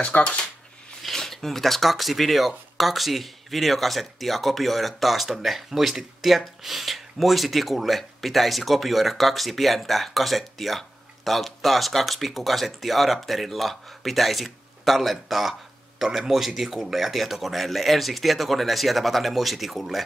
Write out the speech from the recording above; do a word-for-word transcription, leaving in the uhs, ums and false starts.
Kaksi, mun pitäisi kaksi video, kaksi videokasettia kopioida taas tonne muisti, tiet, muistitikulle pitäisi kopioida kaksi pientä kasettia. Taas kaksi pikkukasettia adapterilla pitäisi tallentaa tonne muistitikulle ja tietokoneelle. Ensiksi tietokoneelle ja sieltä mä otan ne muistitikulle.